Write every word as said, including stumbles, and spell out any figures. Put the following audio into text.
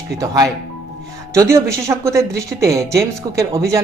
হয়। যদিও বিশেষজ্ঞদের দৃষ্টিতে জেমস কুকের অভিযান।